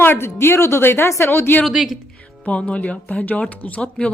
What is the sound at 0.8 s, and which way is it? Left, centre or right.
Speech, left.